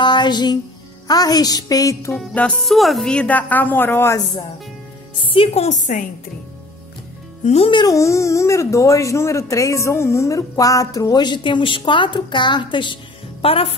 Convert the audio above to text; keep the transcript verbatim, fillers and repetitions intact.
A respeito da sua vida amorosa. Se concentre. Número um, número dois, número três ou número quatro. Hoje temos quatro cartas para